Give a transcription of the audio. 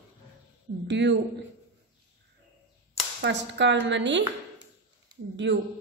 Due. First call money due.